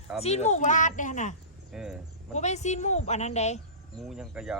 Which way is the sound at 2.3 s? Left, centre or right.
Left.